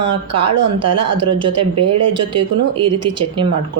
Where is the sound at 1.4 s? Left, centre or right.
Centre.